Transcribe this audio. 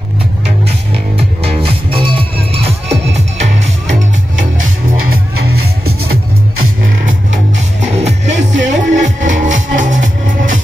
Desceu.